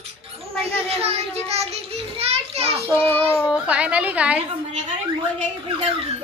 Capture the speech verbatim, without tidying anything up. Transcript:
तो finally guys.